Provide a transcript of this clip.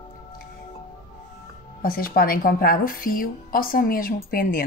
Vocês podem comprar o fio ou só mesmo o pendente.